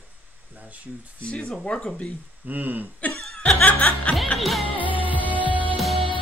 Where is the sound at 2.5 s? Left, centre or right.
Right.